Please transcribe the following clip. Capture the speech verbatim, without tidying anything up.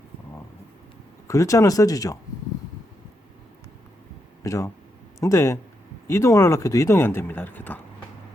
어, 글자는 써지죠. 그죠? 근데 이동을 하려고 해도 이동이 안 됩니다. 이렇게 다.